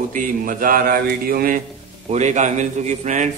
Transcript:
बहुत ही मजा आ रहा है वीडियो में। और एक हमें मिल चुकी फ्रेंड्स।